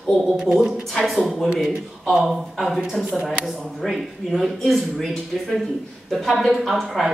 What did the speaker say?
Or both types of women are victim survivors of rape. You know, it is read differently. The public outcry.